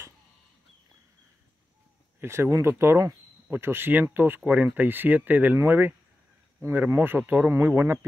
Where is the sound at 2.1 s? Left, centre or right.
Right.